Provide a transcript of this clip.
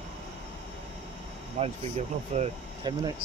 Mine's been going on for 10 minutes.